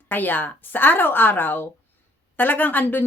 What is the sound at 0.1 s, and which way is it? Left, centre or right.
A woman's voice, left.